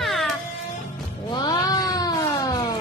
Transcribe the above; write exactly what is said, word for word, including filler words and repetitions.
Wow!